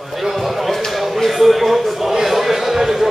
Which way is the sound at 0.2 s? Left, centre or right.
Centre.